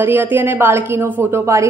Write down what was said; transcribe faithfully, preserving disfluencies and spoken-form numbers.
કરી હતી અને બાળકીનો ફોટો પાડી.